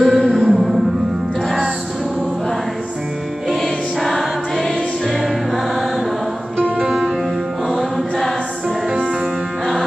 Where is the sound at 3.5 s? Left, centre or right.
Centre.